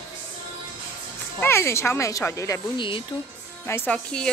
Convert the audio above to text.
É, gente, realmente, olha, ele é bonito. Mas só que